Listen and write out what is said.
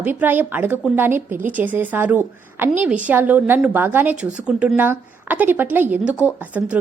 అభిప్రాయం అడగకుండానే పెళ్లి చేసేశారు. అన్ని విషయాల్లో నన్ను బాగానే చూసుకుంటున్నా అతడి పట్ల ఎందుకో అసంతృప్తి.